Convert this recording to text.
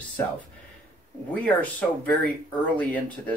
Self. We are so very early into this.